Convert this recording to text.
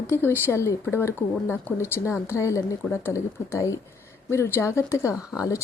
ఆర్థిక విషయాల్లో ఇప్పటివరకు ఉన్న కొన్ని చిన్న అంతరాయాలన్నీ కూడా తొలగిపోతాయి. మీరు జాగ్రత్తగా.